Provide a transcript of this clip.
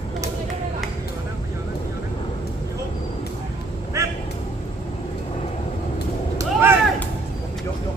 ยก